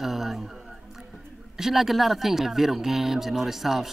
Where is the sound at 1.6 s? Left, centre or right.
Centre.